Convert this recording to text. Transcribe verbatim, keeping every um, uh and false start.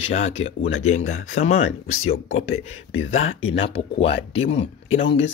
Yake unajenga thamani. Usiogope, bidhaa inapokuwa adimu inaongeza.